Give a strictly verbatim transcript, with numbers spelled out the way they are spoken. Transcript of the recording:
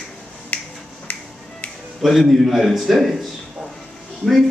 But in the United States, May